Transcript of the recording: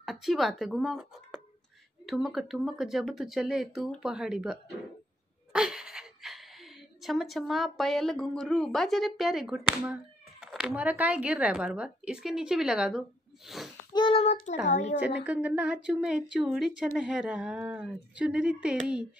अच्छी बात है, घुमाओ। ठुमक ठुमक जब तू चले तू पहाड़ी बा। छम छमा पायल घुंघरू बाजे रे प्यारे घुटमा। तुम्हारा काहे गिर रहा है बार बार? इसके नीचे भी लगा दो। ये वाला मत लगाओ, ये ताल चन कंगना चुमे चूड़ी छन हैरा चुनरी तेरी।